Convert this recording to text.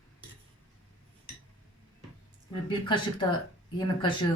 Böyle bir kaşık da yemek kaşığı.